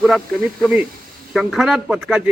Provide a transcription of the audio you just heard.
नागपुरात कमीत कमी शंखनाद पथकाचे.